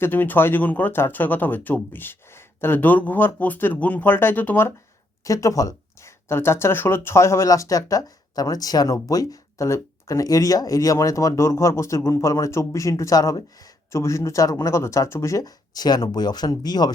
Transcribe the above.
তুমি 6 দিয়ে গুণ করো, 4 6 কত হবে? 24। তাহলে দৈর্ঘ্য আর প্রস্থের গুণফলটাই তো তোমার ক্ষেত্রফল। তাহলে 4 4 16, 6 হবে লাস্টে একটা, তার মানে 96। তাহলে এখানে এরিয়া, এরিয়া মানে তোমার দৈর্ঘ্য আর প্রস্থের গুণফল মানে 24 ইন্টু 4 হবে। 24 ইন্টু 4 মানে কত? 4 24-এ 96, অপশান বি হবে।